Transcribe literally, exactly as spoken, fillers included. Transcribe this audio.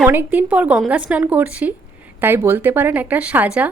অনেকদিন পর গঙ্গা স্নান করছি, তাই বলতে পারেন একটা সাজা।